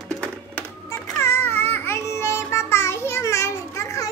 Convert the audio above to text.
တခါ အနေဘဘဟိမတခါ။